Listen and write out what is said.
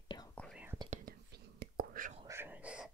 est recouverte d'une fine couche rocheuse.